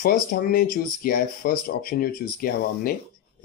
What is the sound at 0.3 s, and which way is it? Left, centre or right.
Speech, left.